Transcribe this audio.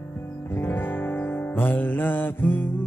말라부.